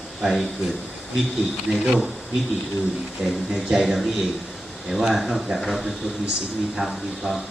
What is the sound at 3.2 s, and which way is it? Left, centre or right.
Speech, centre.